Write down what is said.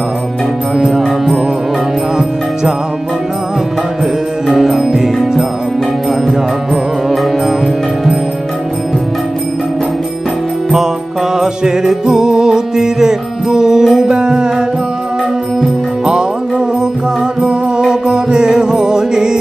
যাব না, যাব না, যাব না ঘরে, আমি যাব না, যাব না। আকাশের দুতীরে দুবেলা আলো কালো করে হোলি।